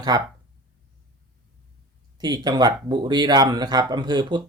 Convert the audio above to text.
ครับ ที่จังหวัดบุรีรัมย์นะครับอำเภอพุ